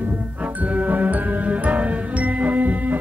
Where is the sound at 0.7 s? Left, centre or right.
Right.